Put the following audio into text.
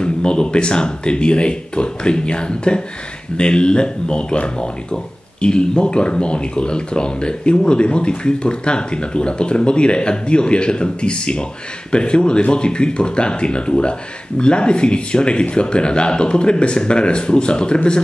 In modo pesante, diretto e pregnante nel moto armonico. Il moto armonico, d'altronde, è uno dei moti più importanti in natura. Potremmo dire a Dio piace tantissimo, perché è uno dei moti più importanti in natura. La definizione che ti ho appena dato potrebbe sembrare astrusa, potrebbe